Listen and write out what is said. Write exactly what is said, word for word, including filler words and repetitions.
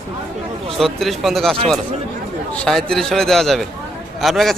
ছত্রিশ পর্যন্ত কাস্টমার, সাঁত্রিশ হলে দেওয়া যাবে। আপনার কাছে।